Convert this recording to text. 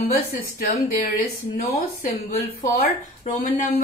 Number system, there is no symbol for Roman number.